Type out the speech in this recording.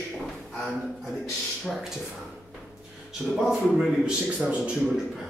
And an extractor fan. So the bathroom really was £6,200.